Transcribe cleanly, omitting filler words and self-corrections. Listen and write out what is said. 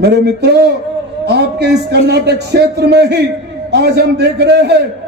मेरे मित्रों, आपके इस कर्नाटक क्षेत्र में ही आज हम देख रहे हैं।